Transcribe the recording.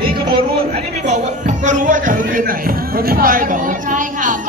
นี่ขบวนรู้อันนี้ไม่บอกว่าก็รู้ว่าจากโรงเรียนไหนเพราะมีป้ายบอก ใช่ค่ะ